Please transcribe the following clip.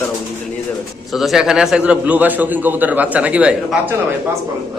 তারা নিয়ে যাবেন। তো দর্শক, এখানে আছে একজোড়া ব্লু বা শৌখিন কবুতরের বাচ্চা নাকি ভাই? এটা বাচ্চা না ভাই, 5 পালক।